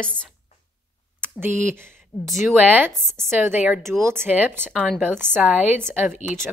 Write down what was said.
The Duetz, so they are dual tipped on both sides of each of